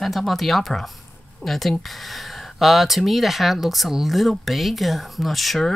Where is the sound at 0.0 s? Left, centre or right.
Centre.